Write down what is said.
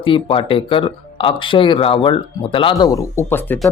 ಪಾಟೇಕರ್, ಅಕ್ಷಯ್ ರಾವಳ್ ಮೊದಲಾದವರು ಉಪಸ್ಥಿತರಿದ್ದರು.